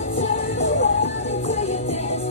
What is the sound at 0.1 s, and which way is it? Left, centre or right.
Music, centre.